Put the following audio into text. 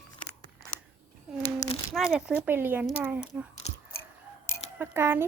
น่าจะซื้อไปเรียนได้เนาะ ปากกานี่